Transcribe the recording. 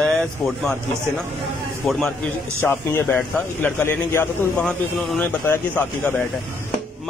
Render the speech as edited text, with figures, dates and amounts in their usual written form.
है sport market से ना, sport market shop में ये बैट था, एक लड़का लेने गया था तो वहाँ पे उन्होंने बताया कि साकी का बैट है।